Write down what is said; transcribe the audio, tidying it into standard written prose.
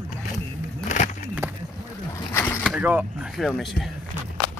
I go film isi.